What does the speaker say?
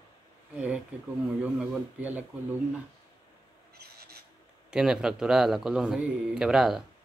Es que como yo me golpeé la columna. ¿Tiene fracturada la columna? Sí. ¿Quebrada?